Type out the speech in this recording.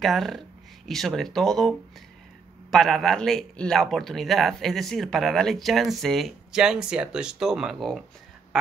Y sobre todo para darle la oportunidad, es decir, para darle chance a tu estómago.